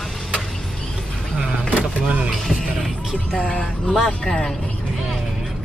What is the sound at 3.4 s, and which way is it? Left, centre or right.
Speech, centre.